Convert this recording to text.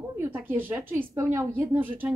Mówił takie rzeczy i spełniał jedno życzenie.